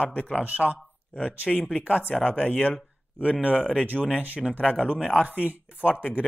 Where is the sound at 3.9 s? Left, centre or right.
Centre.